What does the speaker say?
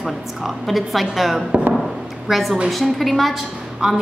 What it's called, but it's like the resolution pretty much on